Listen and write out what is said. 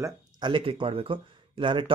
ಅಲ್ಲೇ ಕ್ಲಿಕ್ ಮಾಡಬೇಕು. ಇಲ್ಲಾಂದರೆ.